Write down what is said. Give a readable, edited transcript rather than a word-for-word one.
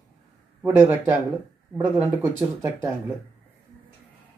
ഇവിടെ റെക്റ്റാങ്കിൾ, ഇവിടെ രണ്ട് കൊച്ചു റെക്റ്റാങ്കിൾ.